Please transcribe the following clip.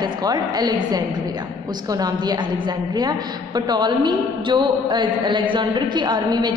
Is called Alexandria, उसको नाम दिया अलेक्जेंड्रिया। टॉलमी जो अलेक्जेंडर की आर्मी में।